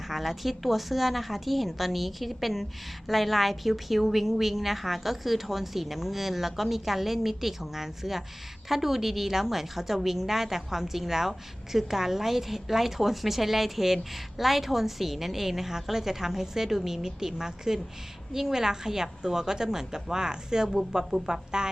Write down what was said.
คะและที่ตัวเสื้อนะคะที่เห็นตอนนี้ที่เป็นลายลายพิ้วๆวิ้งวิ้งนะคะ ก็คือโทนสีน้ำเงิน แล้วก็มีการเล่นมิติของงานเสื้อ ถ้าดูดีๆ แล้วเหมือนเขาจะวิ้งได้แต่ความจริงแล้ว คือการไล่โทนไม่ใช่ไล่เทน ไล่โทนสีนั่นเองนะคะ ก็เลยจะทำให้เสื้อดูมีมิติมากขึ้น ยิ่งเวลาขยับตัวก็จะเหมือนกับว่าเสื้อบุบวับบุบวับได้